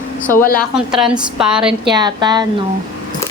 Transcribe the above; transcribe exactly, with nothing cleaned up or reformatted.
So, wala akong transparent yata, no?